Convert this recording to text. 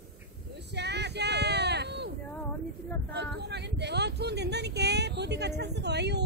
Good shot. Good shot. 야, 언니 틀렸다. Two on 하겠는데. Two on 된다니까. 버디가 찬스가 와요.